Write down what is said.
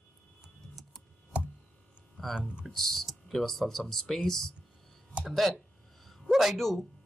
And it's give us some space. And then what I do,